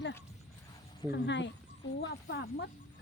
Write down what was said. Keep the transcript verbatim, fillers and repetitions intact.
ฟู ข้างให้ปูว่าฝาบหมด.